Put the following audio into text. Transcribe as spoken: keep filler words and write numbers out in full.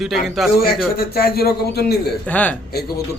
দুইটা কিন্তু আজকে কেউ একসাথে চার জোড়া কবুতর নিলে হ্যাঁ এই কবুতর।